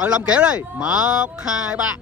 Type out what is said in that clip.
Làm kiểu đi. 1, 2, 3.